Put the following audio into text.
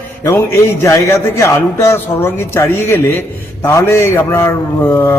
এবং এই জায়গা থেকে আলুটা সর্বাঙ্গীন চালিয়ে গেলে তাহলে আপনার।